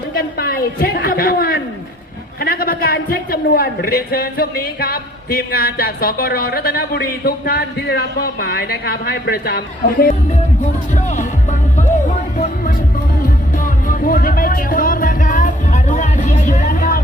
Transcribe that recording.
กันไป เช็คจำนวน คณะกรรมการเช็คจำนวน เรียนเชิญช่วงนี้ครับ ทีมงานจากสกรรัตนบุรีทุกท่านที่ได้รับมอบหมายนะครับ ให้ประจำ โอเค ผู้ที่ไม่เกี่ยวข้องนะครับอนุญาตเชียร์อยู่ด้านนอก.